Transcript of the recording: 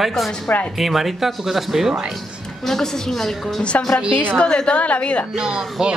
Con Sprite. Y Marita, ¿tú qué te has pedido? Una cosa sin alcohol. San Francisco de toda la vida. No.